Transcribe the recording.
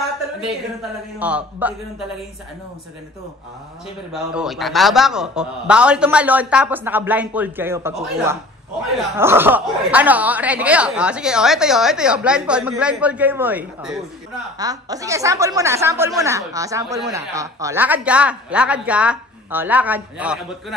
Hindi, ganun talaga yung, Oh, hindi, ganun talaga yung sa ano, sa ganito. Siyempre, bawal. Oh, itababa ko. Oh, bawal tumalon, tapos naka-blindfold kayo pag kukuha. Okay lang. Ano, oh, ready kayo? Oh, sige, oh, ito yo, blindfold, mag-blindfold kayo, boy. Oh. Ha? Oh, sige, sample muna, sample muna. Ah, sample muna. Oh, lakad ka, lakad ka. Oh, lakad. Oh. Abot ko na.